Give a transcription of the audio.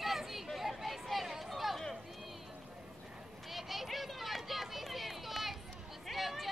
Jesse, you're a base hitter. Let's go. Hey, base hit scores now, base hit scores. Let's go,